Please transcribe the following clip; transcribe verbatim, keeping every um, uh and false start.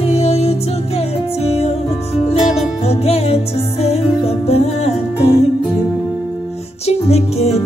You to get you. Never forget to say bye bye, thank you. Chineke.